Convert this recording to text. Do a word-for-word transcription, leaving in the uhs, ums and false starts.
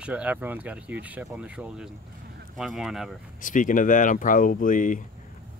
Sure, everyone's got a huge chip on their shoulders and want it more than ever. Speaking of that, I'm probably